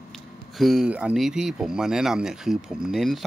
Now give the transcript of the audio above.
คืออันนี้ที่ผมมาแนะนำเนี่ยคือผมเน้น